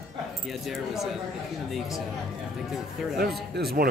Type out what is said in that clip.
Yeah, Dare was the Cuban League's, I think they were third out. It was one.